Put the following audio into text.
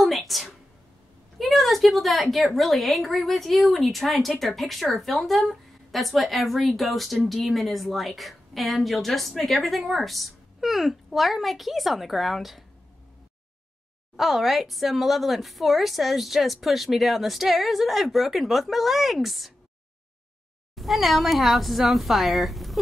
Helmet! You know those people that get really angry with you when you try and take their picture or film them? That's what every ghost and demon is like. And you'll just make everything worse. Why are my keys on the ground? Alright, some malevolent force has just pushed me down the stairs and I've broken both my legs! And now my house is on fire.